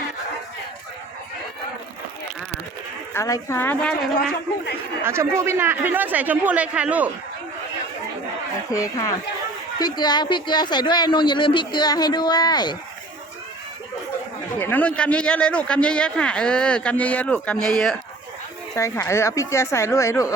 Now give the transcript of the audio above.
อะไรคะได้เลยนะคะ เอาชมพู่พี่นาพี่นุ่นใส่ชมพู่เลยค่ะลูก โอเคค่ะ พี่เกลือพี่เกลือใส่ด้วยนุ่นอย่าลืมพี่เกลือให้ด้วย โอเคน้องนุ่นกำเยอะๆเลยลูกกำเยอะๆค่ะเออกำเยอะๆลูกกำเยอะๆ ใช่ค่ะเออเอาพี่เกลือใส่ด้วยลูก